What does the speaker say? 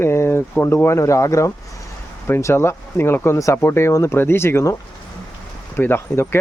കൊണ്ടുപോകാൻ ഒരാഗ്രഹം. അപ്പോൾ ഇൻഷാല്ല നിങ്ങളൊക്കെ ഒന്ന് സപ്പോർട്ട് ചെയ്യുമെന്ന് പ്രതീക്ഷിക്കുന്നു. അപ്പോൾ ഇതൊക്കെ.